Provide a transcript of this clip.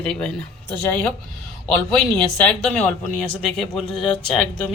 পাই না। তো যাই হোক, অল্পই নিয়ে এসে, একদমই অল্প নিয়ে এসে, দেখে বোঝা যাচ্ছে একদমই।